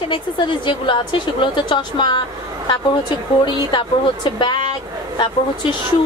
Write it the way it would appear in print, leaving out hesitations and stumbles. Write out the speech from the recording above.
Accessories যেগুলো আছে সেগুলো হচ্ছে চশমা, তারপর হচ্ছে ঘড়ি, তারপর হচ্ছে ব্যাগ, তারপর হচ্ছে শু।